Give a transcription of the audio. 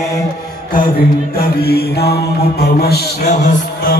कविं कवीनामुपमश्रवस्तमम्।